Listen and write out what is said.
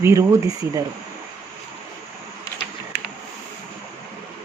ವಿರೋಧಿಸಿದರು.